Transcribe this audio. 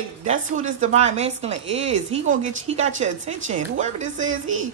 That's who this divine masculine is. He got your attention. Whoever this is, he.